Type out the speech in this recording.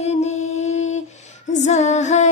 ने।